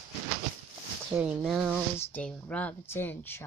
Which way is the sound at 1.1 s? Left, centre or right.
Centre.